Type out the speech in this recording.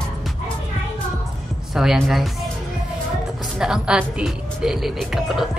So, yan guys. Tapos na ang ating daily makeup routine.